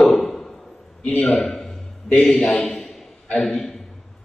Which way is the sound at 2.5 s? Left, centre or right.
Left.